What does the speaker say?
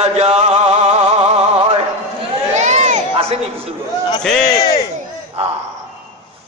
যায়। আসেনি কিছু লোক? ঠিক।